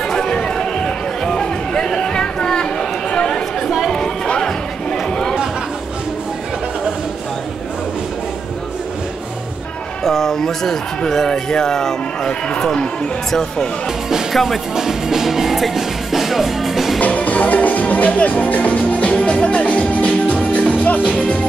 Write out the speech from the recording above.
Most of the people that are here are people from cell phone. Come with me. Take me. Go.